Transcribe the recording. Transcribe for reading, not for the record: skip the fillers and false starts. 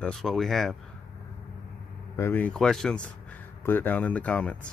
That's what we have. If you have any questions, put it down in the comments.